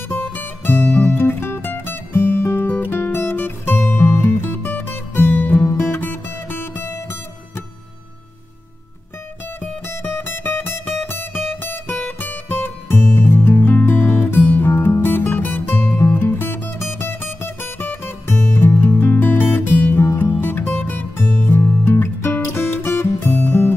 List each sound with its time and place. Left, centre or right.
0.1 s music: left
9.6 s music: left
14.0 s music: centre
14.7 s music: left
18.7 s music: centre
18.9 s music: left